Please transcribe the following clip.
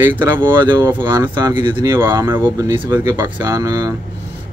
एक तरफ वो है जो अफ़गानिस्तान की जितनी अवाम है वो निस्बत के पाकिस्तान।